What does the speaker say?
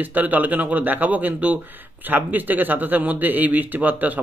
বিস্তারিত আলোচনা করে দেখাবো, কিন্তু 26 থেকে 27-এর মধ্যে এই বৃষ্টিপাতটা।